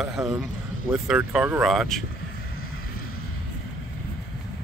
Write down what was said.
Home with third car garage.